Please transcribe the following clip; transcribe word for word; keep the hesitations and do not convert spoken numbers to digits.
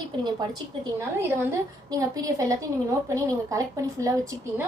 இப்போ நீங்கள் படிச்சுட்டு இருக்கீங்கனாலும் இதை வந்து நீங்கள் பிடிஎஃப் எல்லாத்தையும் நீங்கள் நோட் பண்ணி நீங்கள் கலெக்ட் பண்ணி ஃபுல்லாக வச்சுக்கிட்டீங்கன்னா.